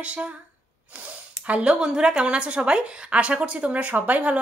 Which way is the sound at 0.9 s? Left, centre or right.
Right.